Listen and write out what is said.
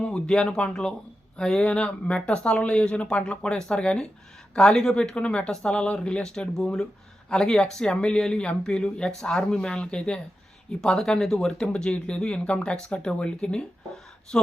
ఉద్యాన పంటలు, ఏదైనా మెట్ట స్థలంలో వేసిన పంటలకు కూడా ఇస్తారు. కానీ ఖాళీగా పెట్టుకున్న మెట్ట స్థలాల్లో రియల్ ఎస్టేట్ భూములు, అలాగే ఎక్స్ ఎమ్మెల్యేలు, ఎంపీలు, ఎక్స్ ఆర్మీ మ్యాన్లకి అయితే ఈ పథకాన్ని అయితే వర్తింపజేయట్లేదు ఇన్కమ్ ట్యాక్స్ కట్టే వాళ్ళకి. సో.